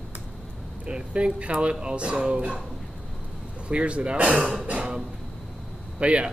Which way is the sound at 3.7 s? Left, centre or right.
Right.